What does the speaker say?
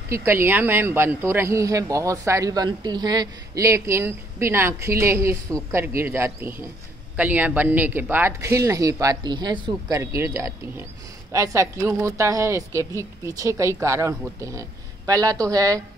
कि कलियां मैम बन तो रही हैं, बहुत सारी बनती हैं, लेकिन बिना खिले ही सूख कर गिर जाती हैं। कलियां बनने के बाद खिल नहीं पाती हैं, सूख कर गिर जाती हैं। ऐसा क्यों होता है? इसके भी पीछे कई कारण होते हैं। पहला तो है